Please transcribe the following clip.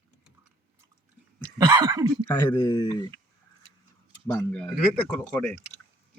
হায় রে বাঙ্গাল। করে।